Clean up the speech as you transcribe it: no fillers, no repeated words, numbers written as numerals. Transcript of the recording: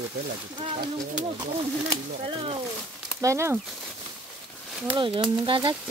Peb no. Mus los yuav mus nqa dab tsi.